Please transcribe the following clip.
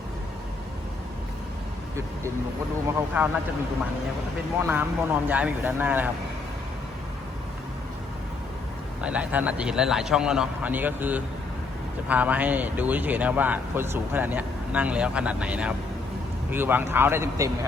จุดเด่นผมก็ดูมาคร่าวๆน่าจะมีประมาณนี้ครับก็จะเป็นหม้อน้ำหม้อนอมย้ายมาอยู่ด้านหน้านะครับ หลายๆท่านอาจจะเห็นหลาย ๆ ช่องแล้วเนาะอันนี้ก็คือ จะพามาให้ดูเฉยๆนะครับว่าคนสูงขนาดเนี้ยนั่งแล้วขนาดไหนนะครับ คือวางเท้าได้เต็มๆครับ